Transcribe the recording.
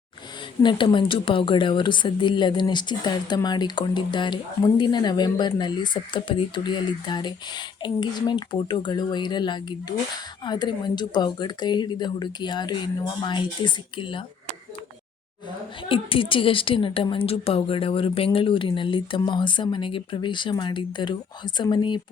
ನಟ ಮಂಜು ಪಾವಗಡ ಅವರು ಸದ್ದಿಲ್ಲದೆ ನಿಶ್ಚಿತಾರ್ಥ ಮಾಡಿಕೊಂಡಿದ್ದಾರೆ. ಮುಂದಿನ ನವೆಂಬರ್ನಲ್ಲಿ ಸಪ್ತಪದಿ ತುಳಿಯಲಿದ್ದಾರೆ. ಎಂಗೇಜ್ಮೆಂಟ್ ಫೋಟೋಗಳು ವೈರಲ್ ಆಗಿದ್ದು, ಆದ್ರೆ ಮಂಜು ಪಾವಗಡ ಕೈಹಿಡಿದ ಹುಡುಗಿ ಯಾರು ಎನ್ನುವ ಮಾಹಿತಿ ಸಿಕ್ಕಿಲ್ಲ. ಇತ್ತೀಚೆಗಷ್ಟೇ ನಟ ಮಂಜು ಪಾವಗಡ ಅವರು ಬೆಂಗಳೂರಿನಲ್ಲಿ ತಮ್ಮ ಹೊಸ ಮನೆಗೆ ಪ್ರವೇಶ ಮಾಡಿದ್ದರು. ಹೊಸ ಮನೆಯ.